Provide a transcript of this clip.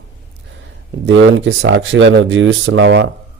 దేవునికి సాక్షిగా నువ్వు జీవిస్తున్నావా?